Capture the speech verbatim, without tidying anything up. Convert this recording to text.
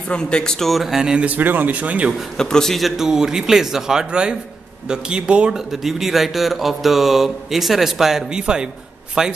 From TechStore, and in this video I'm going to be showing you the procedure to replace the hard drive, the keyboard, the D V D writer of the Acer Aspire V five five.